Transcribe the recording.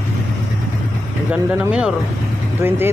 Ang ganda ng minor. 28.